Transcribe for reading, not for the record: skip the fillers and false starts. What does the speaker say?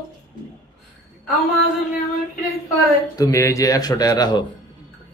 আমার জন্য আমার পিটাইতে পারে। তুমি এই যে 100 টাকা রাখো।